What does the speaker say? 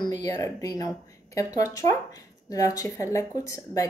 እየረዱኝ ነው። ገብቷችኋል? ልላችሁ የፈለግኩት።